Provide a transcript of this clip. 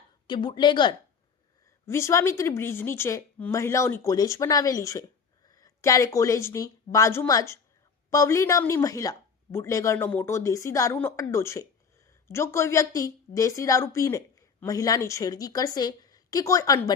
કે bootlegger Vishwamitri bridge નીચે મહિલાઓની કોલેજ પણ આવેલી છે, ત્યારે કોલેજની બાજુમાં જ પવલી નામની મહિલા બુટલેગરનો મોટો દેશી દારૂનો અડ્ડો છે. જો કોઈ વ્યક્તિ દેશી દારૂ પીને મહિલાની છેડતી કરશે કે કોઈ અનબનાવ.